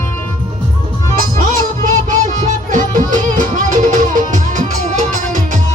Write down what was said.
অল্প বয়সে প্রেম শিখাইয়া।